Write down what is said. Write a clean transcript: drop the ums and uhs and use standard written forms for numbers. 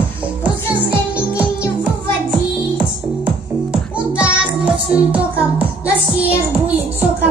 Лучше зря меня не выводить. Удар мощным током, на всех будет соком.